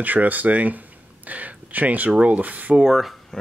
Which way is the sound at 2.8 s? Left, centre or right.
Centre.